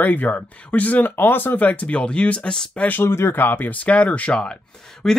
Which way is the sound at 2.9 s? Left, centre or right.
Left.